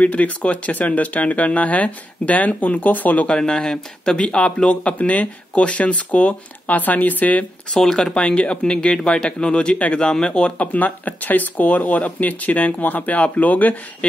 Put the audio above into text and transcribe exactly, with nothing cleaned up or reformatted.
Tricks को अच्छे से अंडरस्टैंड करना है, then उनको फॉलो करना है, तभी आप लोग अपने क्वेश्चंस को आसानी से सोल्व कर पाएंगे अपने gate biotechnology exam में और अपना अच्छा स्कोर और अपनी अच्छी रैंक वहां पे आप लोग।